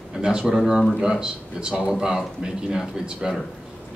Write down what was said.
And that's what Under Armour does. It's all about making athletes better.